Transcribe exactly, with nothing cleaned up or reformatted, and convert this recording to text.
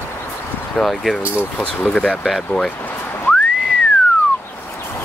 So I get it a little closer. Look at that bad boy.